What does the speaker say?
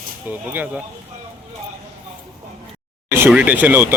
So बघूया आता. शिवडी स्टेशनला.